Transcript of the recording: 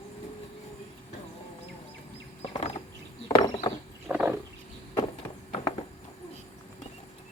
(no speech)